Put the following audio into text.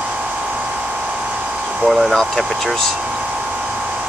Boiling off temperatures.